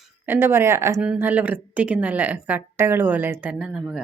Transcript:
എന്താ പറയുക, നല്ല വൃത്തിക്ക് നല്ല കട്ടകൾ പോലെ തന്നെ നമുക്ക്.